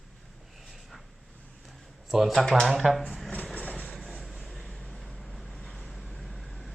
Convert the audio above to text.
โซนซักล้างครับ